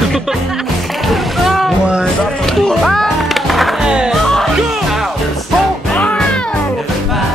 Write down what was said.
What?